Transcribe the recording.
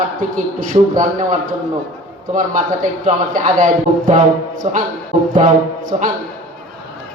থেকে একটু সুঘ্রাণ নেওয়ার জন্য তোমার মাথাটা একটু আমাকে আগায় দাও, সোহান দাও, সোহান।